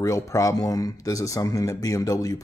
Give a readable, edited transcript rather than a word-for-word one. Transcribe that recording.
Real problem. This is something that BMW